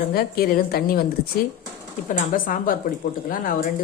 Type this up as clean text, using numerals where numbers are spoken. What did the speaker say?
கீரையிலும் தண்ணி வந்துருச்சு. இப்போ நம்ம சாம்பார் பொடி போட்டுக்கலாம். நான் ஒரு 2